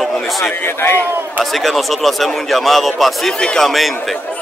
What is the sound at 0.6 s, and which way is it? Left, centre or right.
Speech, left.